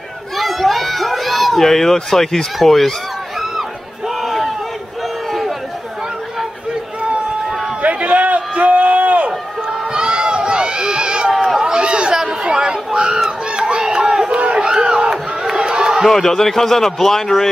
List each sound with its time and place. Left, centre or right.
0.4 s run: centre
4.2 s a sound: centre
7.8 s run: right
9.9 s run: right
11.3 s run: centre
11.6 s chatter: right
13.6 s run: centre
14.6 s crowd: centre
16.1 s a man's voice: centre